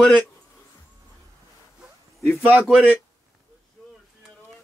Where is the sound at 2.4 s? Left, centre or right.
Centre.